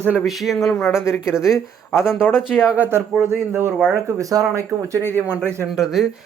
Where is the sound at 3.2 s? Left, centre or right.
Right.